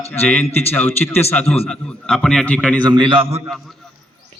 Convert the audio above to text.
जयंतीचे औचित्य साधून आपण या ठिकाणी जमलेलो आहोत.